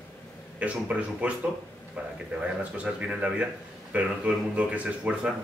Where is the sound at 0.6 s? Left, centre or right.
Centre.